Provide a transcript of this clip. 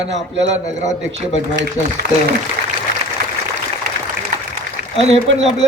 आपल्याला नगराध्यक्ष बनवायचं असतं. आणि हे पण आपल्याला.